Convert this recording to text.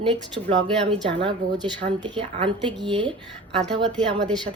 Next ব্লগে আমি জানাবো যে শান্তিকে আনতে গিয়ে আধা পথে আমাদের সাথে।